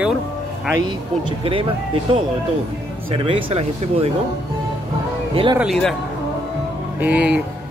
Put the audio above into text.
Euros. Hay ponche crema, de todo, de todo. Cerveza, la gente bodegón. Es la realidad.